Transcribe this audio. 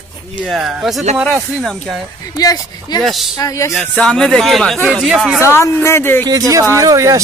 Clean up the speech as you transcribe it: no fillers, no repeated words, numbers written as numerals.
वैसे तुम्हारा असली नाम क्या है? यश। यश। हाँ, यश। सामने देख के बात। KGF hero. सामने देख के KGF hero Yash.